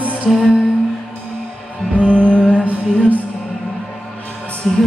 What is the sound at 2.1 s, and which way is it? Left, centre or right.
Music, left.